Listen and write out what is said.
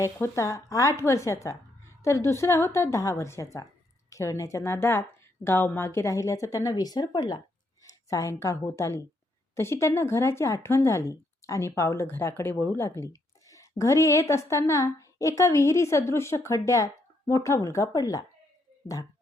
एक होता 8 वर्षाचा तर दुसरा होता 10 वर्षाचा. खेळण्याच्या नादात गाव मागे राहिल्याचा त्यांना विसर पडला. सायंकाळ होत आली तशी त्यांना घराची आठवण झाली आणि पावलं घराकडे वळू लागली. घरी येत असताना एका विहिरी सदृश्य खड्ड्यात मोठा मुलगा पडला.